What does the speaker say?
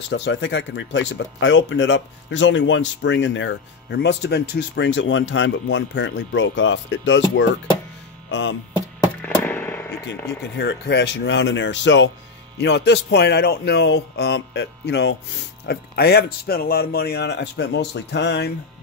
Stuff, so I think I can replace it, but I opened it up. There's only one spring in there. There must have been two springs at one time, but one apparently broke off. It does work. You can hear it crashing around in there. So, you know, at this point, I don't know. You know, I haven't spent a lot of money on it. I've spent mostly time.